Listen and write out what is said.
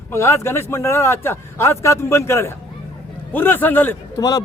मग आज गणेश मंडळाला आजच्या आज का तुम्ही बंद करायला? पूर्ण सण झाले. तुम्हाला.